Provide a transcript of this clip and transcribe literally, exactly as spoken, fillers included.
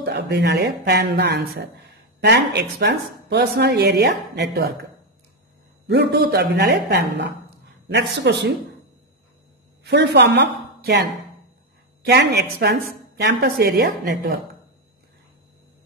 அப்படின்னாலே pan தான் answer. PAN expands personal area network. Bluetooth அப்படின்னாலே pan தான். Next question, full form of C A N. C A N expands campus area network.